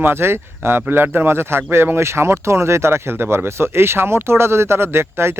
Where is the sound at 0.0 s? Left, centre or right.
Right.